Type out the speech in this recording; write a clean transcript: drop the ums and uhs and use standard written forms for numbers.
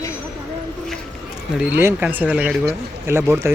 ನೋಡಿ, ಇಲ್ಲಿ ಏನು ಕಾಣಿಸ್ತದಲ್ಲ ಗಾಡಿಗಳು ಎಲ್ಲ ಬೋರ್ಡ್.